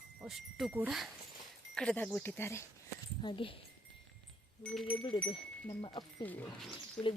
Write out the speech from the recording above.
ಅಷ್ಟು ಕೂಡ ಕಡ್ದಾಕ್ಬಿಟ್ಟಿದ್ದಾರೆ. ಹಾಗೆ ಊರಿಗೆ ಬಿಡುದು ನಮ್ಮ ಅಪ್ಪಿ. ಇವಳಿಗೆ.